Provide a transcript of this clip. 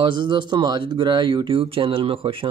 दोस्तों, Majid Guraya YouTube channel में खुश।